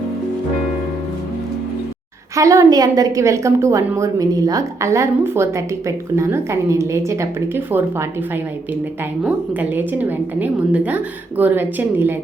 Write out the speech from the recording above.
Hello అండి అందరికీ, welcome to one more mini vlog. Alarm 4:30కి పెట్టుకున్నాను, కానీ నేను లేచేటప్పటికి 4:45 అయిపోయింది టైము. ఇంకా లేచిన వెంటనే ముందుగా గోరువెచ్చని నీళ్ళు.